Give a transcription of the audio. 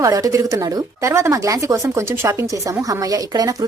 వాడు అటు తిరుగుతున్నాడు. తర్వాత మా గ్లాన్సీ కోసం కొంచెం షాపింగ్ చేశాము. అమ్మయ్య, ఇక్కడైనా ఫ్రూట్.